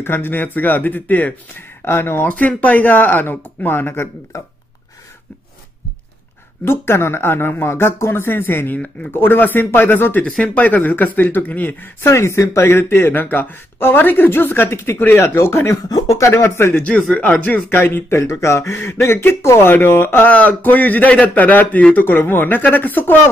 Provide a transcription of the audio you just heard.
感じのやつが出てて、先輩が、まあ、なんか、どっかの、まあ、学校の先生に、なんか俺は先輩だぞって言って先輩風吹かせてるときに、さらに先輩が出て、なんか、あ、悪いけどジュース買ってきてくれやってお金渡されてジュース買いに行ったりとか、なんか結構ああ、こういう時代だったなっていうところも、なかなかそこは。